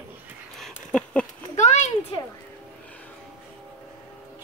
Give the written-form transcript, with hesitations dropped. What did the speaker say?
Going to.